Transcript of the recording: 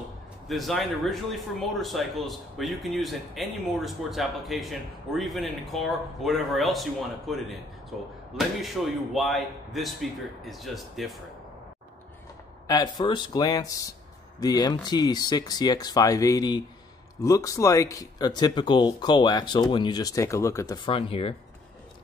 Designed originally for motorcycles, but you can use it in any motorsports application or even in the car or whatever else you want to put it in. So let me show you why this speaker is just different. At first glance, the MT6CX580 looks like a typical coaxial when you just take a look at the front here.